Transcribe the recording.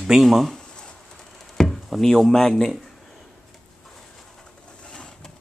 Beamer, a Neo Magnet.